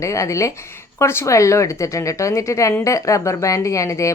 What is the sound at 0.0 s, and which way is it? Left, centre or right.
Speech, left.